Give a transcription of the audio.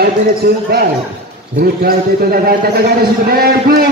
5 minutes in 5. Ricardo ito na. Tagana si the ball.